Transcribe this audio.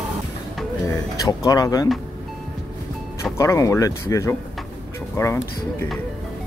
네, 젓가락은 원래 두 개죠? 젓가락은 두 개.